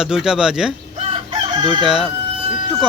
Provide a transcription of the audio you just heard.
2টা বাজে, 2টা একটু কম।